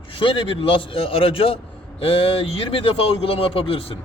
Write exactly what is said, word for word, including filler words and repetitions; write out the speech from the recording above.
Şöyle bir las- e, araca e, yirmi defa uygulama yapabilirsin.